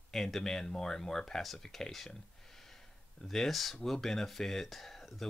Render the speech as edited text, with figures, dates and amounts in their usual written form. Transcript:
and demand more and more pacification. This will benefit the